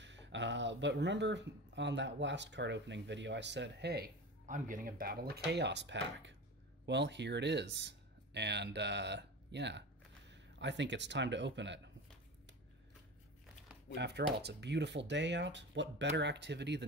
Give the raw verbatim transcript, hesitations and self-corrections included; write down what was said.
Uh, but remember on that last card opening video, I said, hey, I'm getting a Battle of Chaos pack. Well, here it is. And, uh, yeah, I think it's time to open it. After all, it's a beautiful day out. What better activity than